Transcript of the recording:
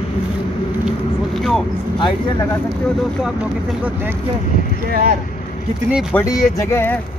सोचो, आइडिया लगा सकते हो दोस्तों आप लोकेशन को देख के कि यार कितनी बड़ी ये जगह है।